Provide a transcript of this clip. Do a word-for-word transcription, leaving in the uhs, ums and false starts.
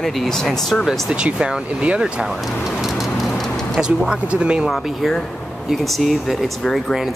Amenities and service that you found in the other tower. As we walk into the main lobby here, you can see that it's very grand and